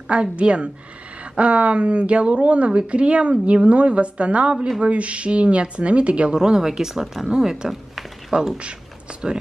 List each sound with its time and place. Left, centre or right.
0.1 s a woman's voice: right
6.3 s a woman's voice: centre